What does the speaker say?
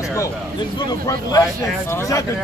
Go. In the book of Revelation, chapter.